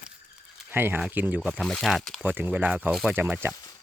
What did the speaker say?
ให้หากินอยู่กับธรรมชาติ พอถึงเวลาเขาก็จะมาจับ